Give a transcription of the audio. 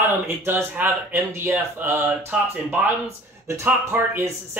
It does have MDF tops and bottoms. The top part is